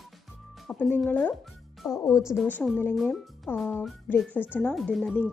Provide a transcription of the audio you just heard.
അപ്പം നിങ്ങൾ ഓട്സ് ദോശ ഒന്നില്ലെങ്കിൽ ബ്രേക്ക്ഫാസ്റ്റിനോ ഡിന്നറിന്.